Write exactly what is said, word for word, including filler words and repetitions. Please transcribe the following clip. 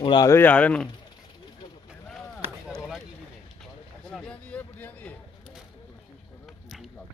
उड़ा दो यार इन्हूं।